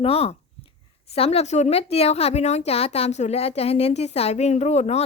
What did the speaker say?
เนาะ สำหรับสูตรเม็ดเดียวค่ะพี่น้องจ๋าตามสูตรและอาจจะให้เน้นที่สายวิ่งรูดเนาะ